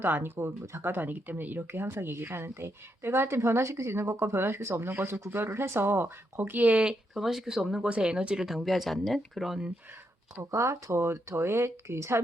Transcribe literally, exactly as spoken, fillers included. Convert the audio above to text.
아니고 뭐 작가도 아니기 때문에 이렇게 항상 얘기를 하는데, 내가 하여튼 변화시킬 수 있는 것과 변화시킬 수 없는 것을 구별을 해서 거기에 변화시킬 수 없는 것에 에너지를 낭비하지 않는 그런 거가 저, 저의 그 삶.